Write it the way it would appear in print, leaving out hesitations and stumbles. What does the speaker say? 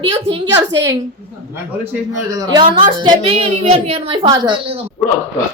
Do you think you're saying? Police station కదా. You are not stepping anywhere near my father. కూడా వస్తా.